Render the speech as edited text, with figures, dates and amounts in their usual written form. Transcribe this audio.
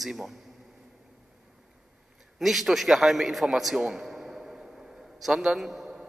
Simon. Nicht durch geheime Informationen, sondern